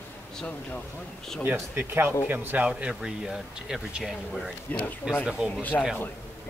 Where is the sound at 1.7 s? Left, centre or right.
Right.